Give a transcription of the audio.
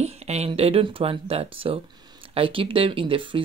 and I don't want that, so I keep them in the freezer.